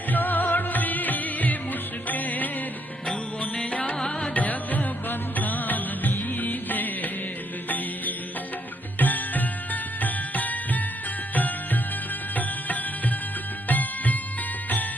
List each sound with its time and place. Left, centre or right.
0.1 s music: left
3.5 s music: left
4.4 s music: left
9.0 s music: left